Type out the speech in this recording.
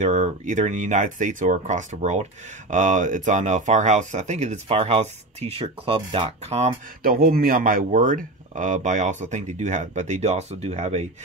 Either in the United States or across the world. It's on Firehouse. I think it is firehousetshirtclub.com. Don't hold me on my word, but I also think they do have, but they do also do have a